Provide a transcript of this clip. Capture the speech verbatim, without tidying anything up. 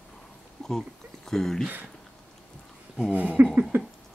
こくり。おお。